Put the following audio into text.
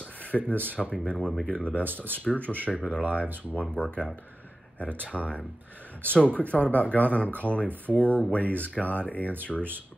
Fitness, helping men and women get in the best spiritual shape of their lives, one workout at a time. So, quick thought about God that I'm calling 4 Ways God Answers.